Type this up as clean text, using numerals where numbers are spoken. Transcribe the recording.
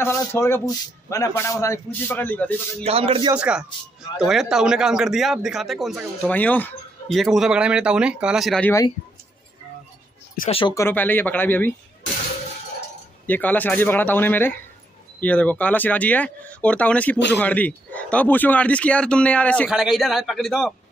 साला छोड़ के पूछ, मैंने फटाफट सारी पूंछ पकड़ ली, वैसे ही पकड़ ली। काम कर दिया उसका। तो भैया ताऊ ने काम कर दिया। अब दिखाते कौन सा कबूतर। तो भाइयों ये कबूतर पकड़ा है मेरे ताऊ ने, काला सिराजी भाई। इसका शौक करो पहले, ये पकड़ा भी अभी, ये काला सिराजी पकड़ा ताऊ ने मेरे। ये देखो काला सिराजी है, और ताऊ ने इसकी पूंछ उखाड़ दी। ताऊ पूंछ उखाड़ दी इसकी यार तुमने यार, ऐसे खड़ा गई इधर पकड़ी तो।